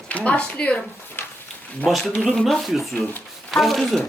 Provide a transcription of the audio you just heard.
Başlıyorum. Başladı, dur, ne yapıyorsun? Ver kızım.